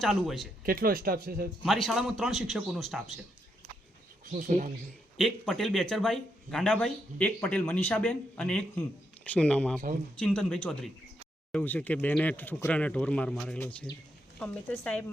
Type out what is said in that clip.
ચાલુ હોય છે. કેટલો સ્ટાફ છે સાહેબ? મારી શાળામાં ત્રણ શિક્ષકોનો સ્ટાફ છે. શું શું નામ છે? એક પટેલ બેચરભાઈ ગાંડાભાઈ, એક પટેલ મનીષાબેન અને એક હું. શું નામ આપનું? ચિંતનભાઈ ચૌધરી. એવું છે કે બેને છોકરાને ઢોરમાર મારેલો છે. અમે તો સાહેબ.